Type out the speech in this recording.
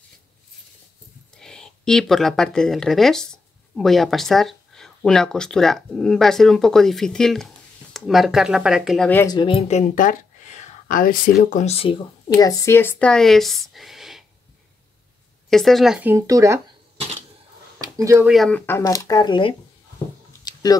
Y por la parte del revés voy a pasar una costura. Va a ser un poco difícil marcarla para que la veáis, lo voy a intentar a ver si lo consigo. Mirad, si esta es la cintura, yo voy a marcarle lo